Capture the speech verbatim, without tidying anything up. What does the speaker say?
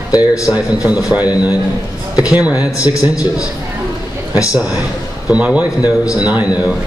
The air siphon from the Friday night. The camera adds six inches. I sigh, but my wife knows and I know.